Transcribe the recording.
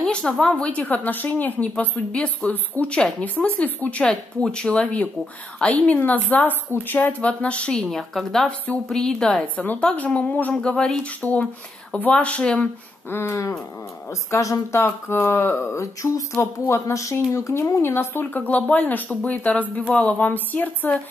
Конечно, вам в этих отношениях не по судьбе скучать. Не в смысле скучать по человеку, а именно заскучать в отношениях, когда все приедается. Но также мы можем говорить, что ваши, скажем так, чувства по отношению к нему не настолько глобальны, чтобы это разбивало вам сердце.